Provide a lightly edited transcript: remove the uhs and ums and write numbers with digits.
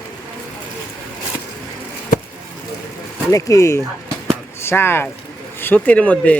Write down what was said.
নাকি শাক সুতির মধ্যে।